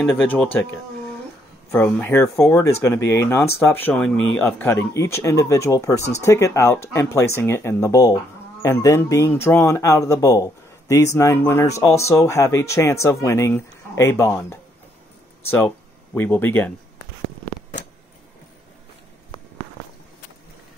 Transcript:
Individual ticket. From here forward is going to be a non-stop showing me of cutting each individual person's ticket out and placing it in the bowl, and then being drawn out of the bowl. These 9 winners also have a chance of winning a bond. So, we will begin.